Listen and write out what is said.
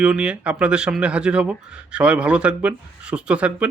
নিয়ে আপনাদের সামনে হাজির হব। সবাই ভালো থাকবেন, সুস্থ থাকবেন।